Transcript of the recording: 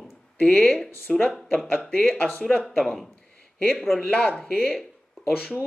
তে সুরত্তম তে অসুরত্তমম। হে প্রহ্লাদ, হে অসুর।